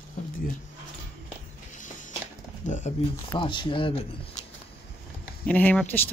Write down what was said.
بدي لا بينفعش ابدا. يعني هي ما بتشتغل.